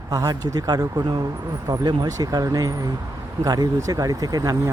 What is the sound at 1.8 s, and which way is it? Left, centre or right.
Speech, right.